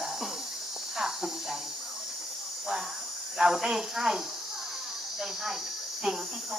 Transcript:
ภาคภูมิใจ ว่าเราได้ให้ สิ่งที่เขา